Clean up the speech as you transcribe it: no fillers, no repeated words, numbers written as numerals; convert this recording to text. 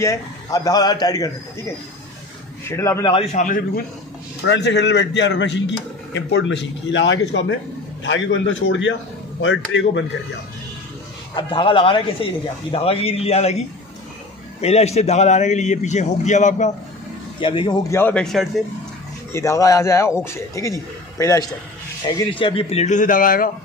है, आप धागा लगा टाइट कर सकते हैं, ठीक है। शटल आपने लगा दी सामने से, बिल्कुल फ्रंट से शटल बैठती है हर मशीन की, इम्पोर्ट मशीन की। लगा के इसको आपने धागे को अंदर छोड़ दिया और ट्रे को बंद कर दिया। अब धागा लगाना कैसे, ये देखिए आप, ये धागा की यहाँ लगी। पहला स्टेप धागा लगाने के लिए ये पीछे हुक दिया हुआ आपका, ये आप देखिए हुक दिया हुआ बैक साइड से, ये धागा यहाँ से आया हुक से, ठीक है जी। पहला step. Second step ये प्लेटों से धागा आएगा।